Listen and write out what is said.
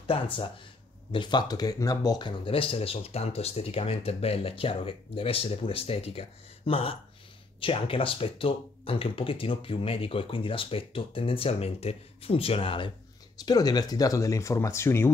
Del fatto che una bocca non deve essere soltanto esteticamente bella, è chiaro che deve essere pure estetica, ma c'è anche l'aspetto anche un pochettino più medico e quindi l'aspetto tendenzialmente funzionale. Spero di averti dato delle informazioni.